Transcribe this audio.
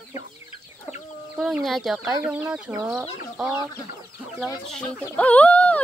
Cô nhà cho cái giống nó chỗ ô lo chi. Ô.